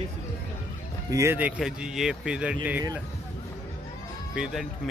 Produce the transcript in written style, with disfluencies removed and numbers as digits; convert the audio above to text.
ये देखें जी, ये फिजेंट, एक फिजेंट।